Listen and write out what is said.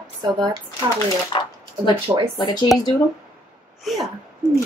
So that's probably a good choice. Like a cheese doodle? Yeah.